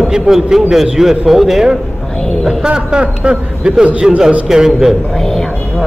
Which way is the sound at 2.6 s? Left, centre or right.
Centre.